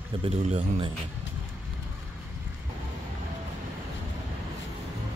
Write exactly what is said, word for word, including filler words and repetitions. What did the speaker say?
เดี๋ยวไปดูเรือข้างในกัน